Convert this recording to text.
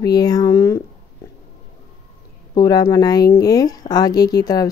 ये हम पूरा बनाएंगे आगे की तरफ।